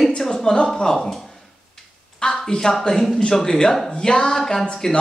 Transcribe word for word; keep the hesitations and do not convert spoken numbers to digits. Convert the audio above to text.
Denkt ihr, was wir noch brauchen? Ah, ich habe da hinten schon gehört. Ja, ganz genau.